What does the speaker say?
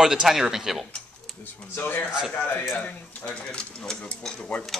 The tiny ribbon cable. This one. So here I've got a good. No, the white part.